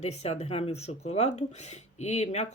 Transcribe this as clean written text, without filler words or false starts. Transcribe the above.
50 грамів шоколаду і м'яко.